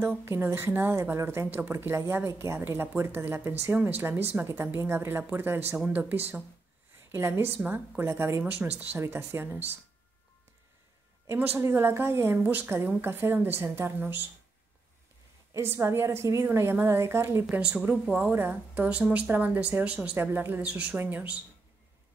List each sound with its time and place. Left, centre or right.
0.0 s speech: right
11.2 s speech: right
15.5 s a woman's voice: right
17.5 s speech: centre
20.2 s speech: right